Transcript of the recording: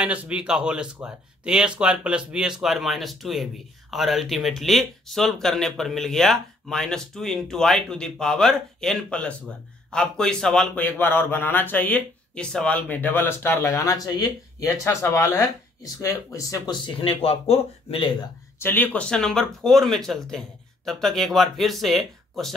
Minus B का whole square, तो a square plus b square minus 2ab, और ultimately solve करने पर मिल गया -2 into I to the power n plus 1। आपको इस सवाल को एक बार और बनाना चाहिए, इस सवाल में डबल स्टार लगाना चाहिए। ये अच्छा सवाल है, इससे कुछ सीखने को आपको मिलेगा। चलिए क्वेश्चन नंबर 4 में चलते हैं। तब तक एक बार फिर से क्वेश्चन।